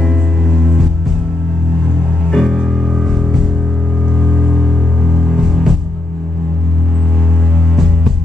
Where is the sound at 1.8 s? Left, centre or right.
Centre.